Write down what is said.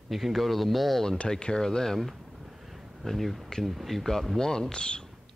You can go to the mall and take care of them, and you've got wants.